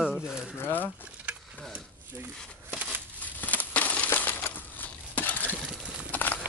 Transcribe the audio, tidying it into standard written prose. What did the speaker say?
There, bruh. Check it.